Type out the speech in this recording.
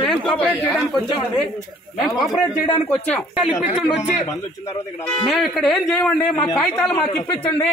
మేము కోఆపరేట్ చేయడానికి వచ్చామండి, మేము కోఆపరేట్ చేయడానికి వచ్చాం. ఇప్పించండి వచ్చి, మేము ఇక్కడ ఏం చేయమండి, మా కాగితాలు మాకు ఇప్పించండి.